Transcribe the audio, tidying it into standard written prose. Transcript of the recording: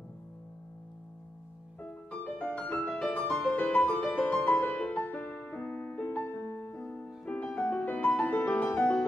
(no speech)